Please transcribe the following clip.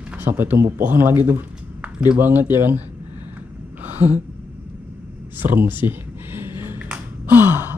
Sampai tumbuh pohon lagi tuh. Gede banget ya kan. Serem sih.